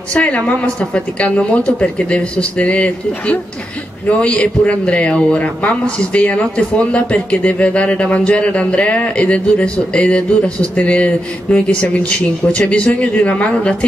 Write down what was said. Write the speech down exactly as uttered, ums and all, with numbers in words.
Sai, la mamma sta faticando molto perché deve sostenere tutti noi e pure Andrea ora. Mamma si sveglia notte fonda perché deve dare da mangiare ad Andrea ed è dura, ed è dura sostenere noi che siamo in cinque. C'è bisogno di una mano da te.